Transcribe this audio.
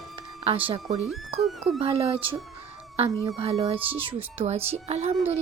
আশা করি খুব খুব ভালো আছো। আমিও ভালো আছি, সুস্থ আছি, আলহামদুলিল্লাহ।